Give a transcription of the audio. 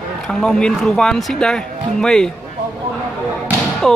ខាងនោះមានគ្រូវ៉ាន់ស៊ីដែរនិងមេ។